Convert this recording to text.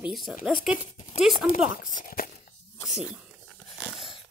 So let's get this unboxed. Let's see.